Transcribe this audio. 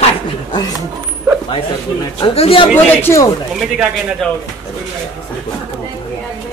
Bye sir, good night. Uncle जी आप बहुत अच्छे हो। मम्मी जी क्या कहना चाहोगे?